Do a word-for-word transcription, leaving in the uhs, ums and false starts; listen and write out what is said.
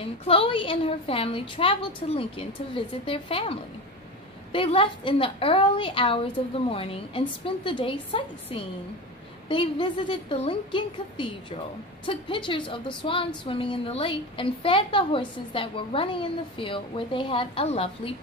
Chloe and her family traveled to Lincoln to visit their family. They left in the early hours of the morning and spent the day sightseeing. They visited the Lincoln Cathedral, took pictures of the swans swimming in the lake, and fed the horses that were running in the field where they had a lovely